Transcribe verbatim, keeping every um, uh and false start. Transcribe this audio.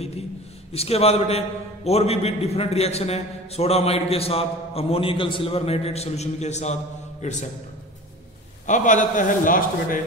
थी। इसके बाद बेटे और भी, भी डिफरेंट रिएक्शन है, सोडामाइड के साथ, ammoniacal silver nitrate solution के साथ, एटसेट्रा। अब आ जाता है लास्ट बेटे।